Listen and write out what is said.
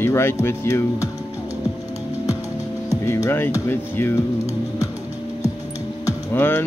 Be right with you. Be right with you. One.